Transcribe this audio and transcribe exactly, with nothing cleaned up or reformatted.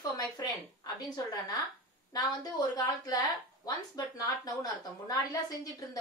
For my friend அப்படின்னு சொல்றேன்னா, நான் வந்து ஒரு காலத்துல once but not நவுன்னு அர்த்தம். முன்னாடிலாம் செஞ்சுட்டு இருந்த.